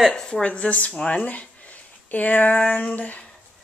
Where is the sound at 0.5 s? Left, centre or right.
Left.